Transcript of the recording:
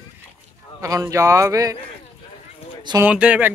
এখন যাওয়া হবে সমুদ্রের।